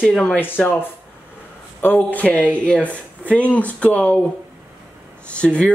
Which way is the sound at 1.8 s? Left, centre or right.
Left.